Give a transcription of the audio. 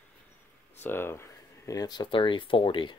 So, and it's a 3040.